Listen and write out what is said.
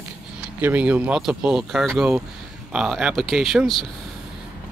Giving you multiple cargo applications.